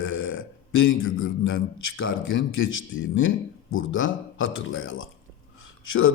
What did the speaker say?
Beyin kökünden çıkarken geçtiğini burada hatırlayalım. Şurada.